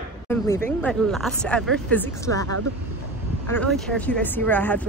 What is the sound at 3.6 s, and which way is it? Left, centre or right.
Speech, centre.